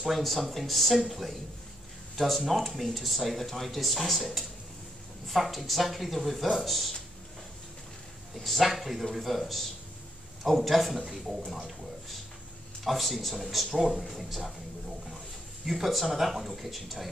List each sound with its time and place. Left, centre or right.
0.2 s speech: centre
8.4 s speech: centre
13.7 s speech: centre
13.9 s speech: centre
15.7 s speech: centre